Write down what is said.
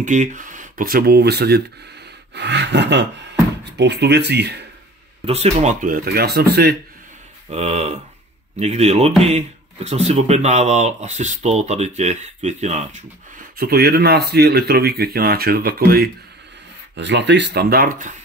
Potřebuju vysadit spoustu věcí. Kdo si pamatuje, tak já jsem si někdy loni, tak jsem si objednával asi 100 tady těch květináčů. Jsou to 11-litrový květináče, je to takový zlatý standard.